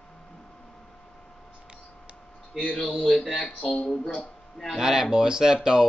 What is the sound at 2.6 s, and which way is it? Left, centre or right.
Speech, left.